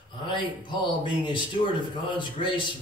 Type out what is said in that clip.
I, Paul, being a steward of God's grace